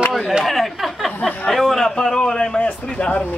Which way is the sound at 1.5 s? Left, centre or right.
Centre.